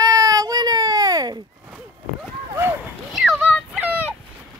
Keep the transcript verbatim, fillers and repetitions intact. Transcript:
Winner!